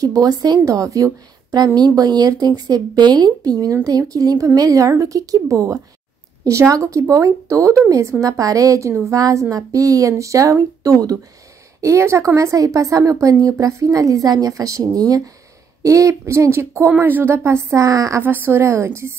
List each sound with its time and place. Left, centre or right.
0.0 s a woman's voice: right
18.2 s a woman's voice: right